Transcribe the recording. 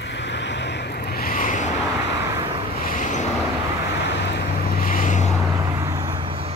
(no speech)